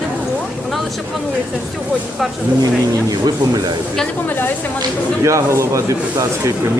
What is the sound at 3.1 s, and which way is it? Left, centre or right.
Speech, right.